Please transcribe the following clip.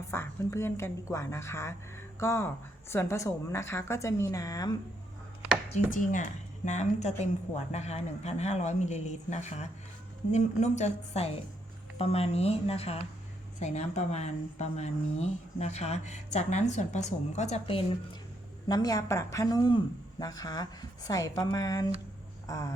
ฝากเพื่อนๆกันดีกว่านะคะ ก็ส่วนผสมนะคะก็จะมีน้ำ จริงๆอ่ะน้ำจะเต็มขวดนะคะ 1,500 มิลลิลิตรนะคะ นุ่มจะใส่ประมาณนี้นะคะ ใส่น้ำประมาณนี้นะคะ จากนั้นส่วนผสมก็จะเป็น น้ำยาปรับผ้านุ่มนะคะ ใส่ประมาณ